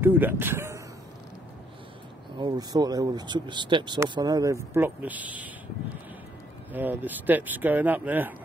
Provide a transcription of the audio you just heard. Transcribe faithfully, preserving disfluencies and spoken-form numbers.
Do that. I would have thought they would have took the steps off. I know they've blocked this, uh, the steps going up there.